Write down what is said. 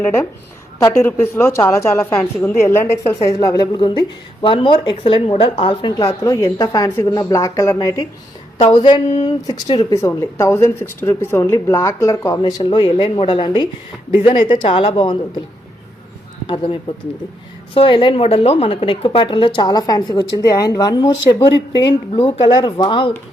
130 రూపీస్లో చాలా చాలా ఫ్యాన్సీగా ఉంది. L and XL సైజులో అవైలబుల్గా ఉంది. One more excellent model, alpine క్లాత్లో ఎంత ఫ్యాన్సీగా ఉన్న black colour nighty, ₹1060 only, ₹1060 only. Black colour కాంబినేషన్లో ఎలైన్ మోడల్ అండి. డిజైన్ అయితే చాలా బాగుంది, వద్దులు అర్థమైపోతుంది. సో ఎలైన్ మోడల్లో మనకు నెక్ ప్యాటర్న్లో చాలా ఫ్యాన్సీగా వచ్చింది. And one more shibori print, blue colour, wow.